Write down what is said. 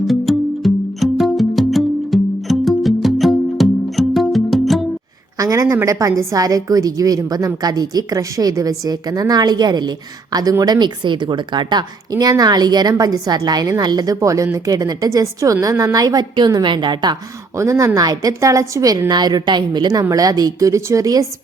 അങ്ങനെ നമ്മുടെ പഞ്ചസാരയൊക്കെ ഉരുകി വരുമ്പോൾ നമുക്ക് അതിലേക്ക് ക്രഷ് ചെയ്ത് വെച്ചേക്കുന്ന നാളികേരല്ലേ, അതും കൂടെ മിക്സ് ചെയ്ത് കൊടുക്കാം കേട്ടോ. ഇനി ആ നാളികേരം പഞ്ചസാര ലായനി നല്ലതുപോലെ ഒന്ന് കിടന്നിട്ട് ജസ്റ്റ് ഒന്ന് നന്നായി വറ്റൊന്നും വേണ്ട കേട്ടോ. ഒന്ന് നന്നായിട്ട് തിളച്ച് വരുന്ന ആ ഒരു ടൈമിൽ നമ്മൾ അതിലേക്ക് ഒരു ചെറിയ